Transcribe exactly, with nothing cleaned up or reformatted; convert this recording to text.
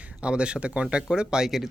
আমাদের সাথে কন্ট্যাক্ট করে পাইকারি।